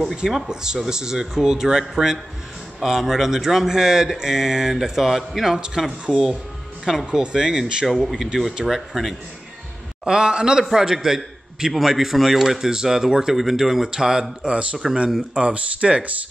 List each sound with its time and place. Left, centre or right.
0.0 s a man's voice: centre
7.9 s speech: centre
10.0 s a man's voice: centre
14.4 s speech: right